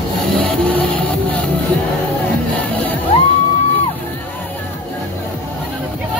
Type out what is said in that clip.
(no speech)